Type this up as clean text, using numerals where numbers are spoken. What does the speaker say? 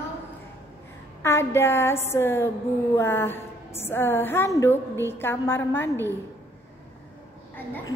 Ada sebuah handuk di kamar mandi. Ada.